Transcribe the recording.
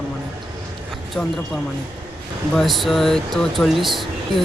চন্দ্র পরমাণিক, বয়স তো 40।